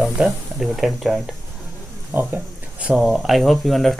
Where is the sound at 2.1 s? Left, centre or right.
Centre.